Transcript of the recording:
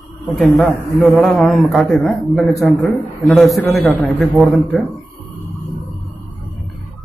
ஓகேங்களா? இன்னொரு தடவை நான் நம்ம காட்டிடுறேன். வில்லங்க சான்று என்னோடய வெப்சைட்லேருந்து காட்டுறேன் எப்படி போகிறதுன்ட்டு.